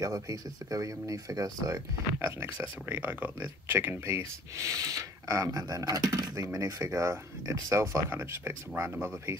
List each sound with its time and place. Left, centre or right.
0.0 s speech: right
2.1 s speech: right
8.1 s speech: right